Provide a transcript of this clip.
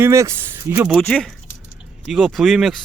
VMAX 이게 뭐지? 이거 VMAX.